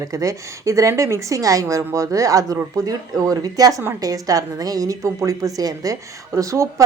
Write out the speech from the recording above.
இருக்குது. இது ரெண்டும் மிக்சிங் ஆகி வரும்போது அது ஒரு புதிய ஒரு வித்தியாசமான டேஸ்ட்டாக இருந்ததுங்க. இனிப்பும் புளிப்பும் சேர்ந்து ஒரு சூப்பர்.